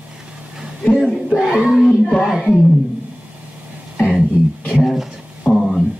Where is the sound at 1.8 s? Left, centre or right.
Centre.